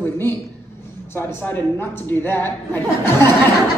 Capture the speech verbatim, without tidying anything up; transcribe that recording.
With me. So I decided not to do that. I